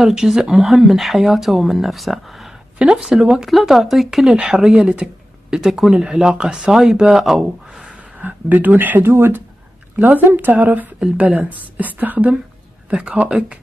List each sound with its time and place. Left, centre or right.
0.0 s speech: centre
2.8 s speech: centre
3.4 s speech: centre
8.2 s speech: right